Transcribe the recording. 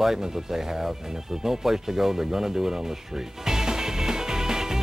Excitement that they have, and if there's no place to go, they're going to do it on the street.